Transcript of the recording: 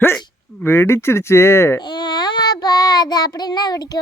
வெடிச்சிருச்சு. ஆமாப்பா, அது அப்படின்னா வெடிக்கும்.